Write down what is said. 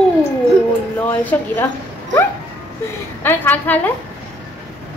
Law ऐसा गिरा। अरे खा खा ले।